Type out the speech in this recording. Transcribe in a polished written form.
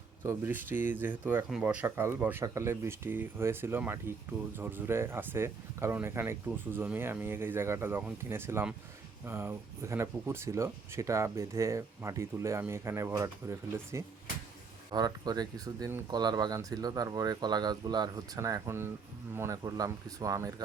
তো বৃষ্টি যেহেতু এখন বর্ষাকাল, বর্ষাকালে বৃষ্টি হয়েছিল, মাটি একটু ঝরঝরে আছে, কারণ এখানে একটু উঁচু জমি। আমি এই জায়গাটা যখন কিনেছিলাম এখানে পুকুর ছিল, সেটা বেঁধে মাটি তুলে আমি এখানে ভরাট করে ফেলেছি। ভরাট করে কিছুদিন কলার বাগান ছিল, তারপরে কলা গাছগুলো আর হচ্ছে না। এখন মনে করলাম কিছু আমের।